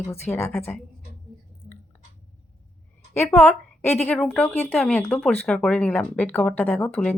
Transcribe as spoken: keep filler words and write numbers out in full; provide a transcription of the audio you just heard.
গুছিয়ে রাখা যায়। এরপর এইদিকে রুমটাও কিন্তু আমি একদম পরিষ্কার করে নিলাম। বেড কভারটা দেখো তুলে।